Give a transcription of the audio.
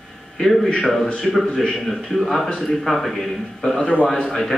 Here we show the superposition of two oppositely propagating but otherwise identical.